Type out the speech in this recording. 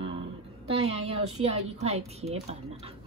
当然要需要一块铁板了。